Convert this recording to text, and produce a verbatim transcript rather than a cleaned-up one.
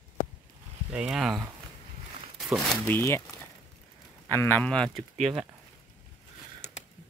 Đấy nhá, phượng vĩ ấy. Ăn nấm trực tiếp ấy.